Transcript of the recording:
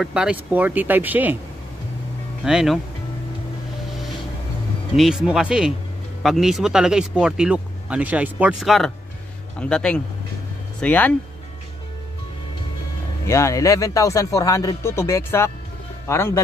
Para sporty type siya eh. Ayun, no. Nismo kasi eh. Pag Nismo talaga sporty look. Ano siya, sports car ang dating. So yan. Yan, 11,402 to be exact. Parang